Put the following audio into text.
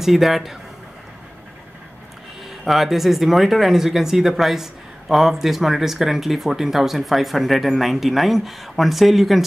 See that this is the monitor, and as you can see, the price of this monitor is currently 14,599. On sale you can